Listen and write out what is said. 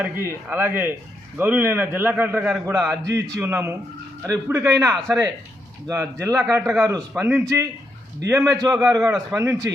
గారికి అలాగే గౌరవనీయులైన జిల్లా కలెక్టర్ గారికి కూడా అర్జీ ఇచ్చి ఉన్నాము. మరి ఇప్పటికైనా సరే జిల్లా కలెక్టర్ గారు స్పందించి, డిఎంహెచ్ఓ గారు కూడా స్పందించి.